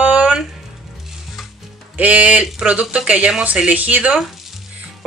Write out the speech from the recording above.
El producto que hayamos elegido.